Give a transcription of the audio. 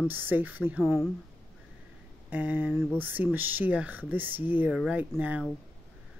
Safely home, and we'll see Mashiach this year, right now.